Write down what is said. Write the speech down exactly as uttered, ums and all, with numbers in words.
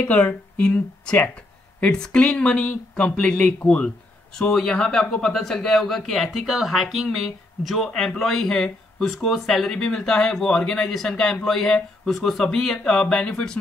In check. It's clean money, completely cool. So यहाँ पे आपको पता चल गया होगा कि एथिकल हैकिंग में जो एम्प्लॉय है उसको सैलरी भी मिलता है, वो ऑर्गेनाइजेशन का एम्प्लॉय है, उसको सभी बेनिफिट्स।